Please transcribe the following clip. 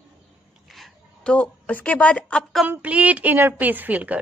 तो उसके बाद आप complete inner peace feel कर।